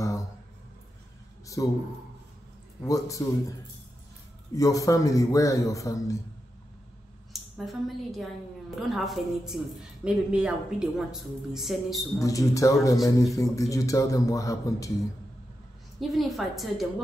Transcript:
Wow. So your family, where are your family? My family, they don't have anything. Maybe I will be the one to be sending some. Did you tell them anything? Did you tell them what happened to you? Even if I tell them,